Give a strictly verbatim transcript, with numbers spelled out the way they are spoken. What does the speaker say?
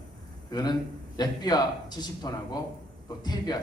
그거는 액비화 칠십 톤하고 또 퇴비화.